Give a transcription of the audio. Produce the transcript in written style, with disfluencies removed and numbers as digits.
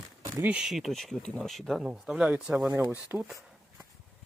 Дві щіточки, оті наші, да? Ну, вставляються вони ось тут.